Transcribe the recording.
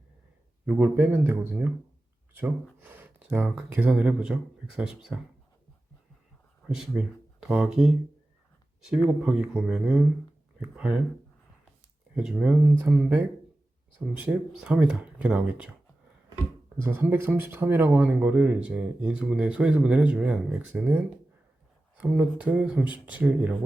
6을 빼면 되거든요. 그쵸? 자, 그 계산을 해보죠. 143, 81 더하기 12 곱하기 9면은 108 해주면 333이다. 이렇게 나오겠죠. 그래서 333이라고 하는 거를 이제 인수분해, 소인수분해를 해주면 x는 3루트 37이라고.